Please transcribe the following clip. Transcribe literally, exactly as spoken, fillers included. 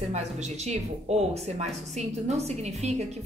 Ser mais objetivo ou ser mais sucinto não significa que